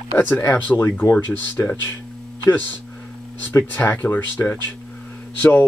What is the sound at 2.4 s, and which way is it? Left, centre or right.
Speech, left.